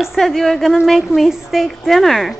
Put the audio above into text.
You said you were going to make me steak dinner.